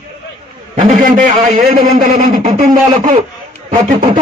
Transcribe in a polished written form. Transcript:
ఎందుకంటే ఆ 700 మంది కుటుంబాలకు ప్రతి కుటుంబ